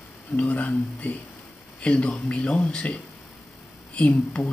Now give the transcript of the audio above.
Durante el 2011 impulsó.